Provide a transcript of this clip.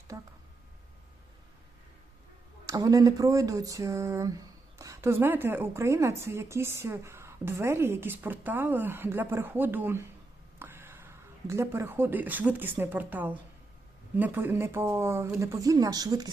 Так? А вони не пройдуть. То, знаєте, Україна — це якісь двері, якісь портали для переходу, швидкісний портал. Не повільний, а швидкісний.